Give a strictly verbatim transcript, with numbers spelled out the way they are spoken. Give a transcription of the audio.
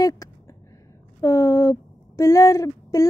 एक पिलर।